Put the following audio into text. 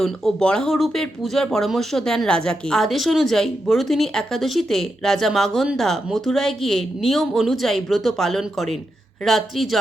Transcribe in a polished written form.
ও বরাহ রূপের পূজার পরামর্শ দেন রাজাকে। আদেশ অনুযায়ী বরুথিনী একাদশীতে রাজা মাগন্ধা মথুরায় গিয়ে নিয়ম অনুযায়ী ব্রত পালন করেন। রাত্রি।